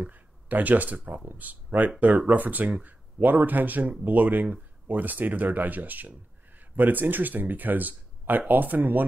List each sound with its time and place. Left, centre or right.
0.0 s speech: right